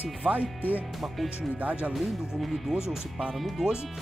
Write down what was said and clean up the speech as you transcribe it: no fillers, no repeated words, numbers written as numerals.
Se vai ter uma continuidade além do volume 12 ou se para no 12.